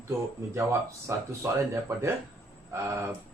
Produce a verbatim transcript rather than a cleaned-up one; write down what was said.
Untuk menjawab satu soalan daripada uh,